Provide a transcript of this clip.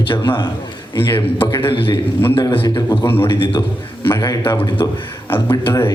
ಪಿಕ್ಚರ್ನ ಹಿಂಗೆ ಬಕೆಟಲ್ಲಿ ಮುಂದೆಗಡೆ ಸೀಟಲ್ಲಿ ಕೂತ್ಕೊಂಡು ನೋಡಿದ್ದಿತ್ತು, ಮೆಗಾ ಹಿಟ್ಟಾಗ್ಬಿಟ್ಟಿತ್ತು. ಅದು ಬಿಟ್ಟರೆ.